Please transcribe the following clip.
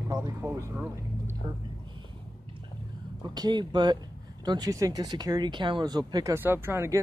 Probably closed early for the curfew. Okay, but don't you think the security cameras will pick us up trying to get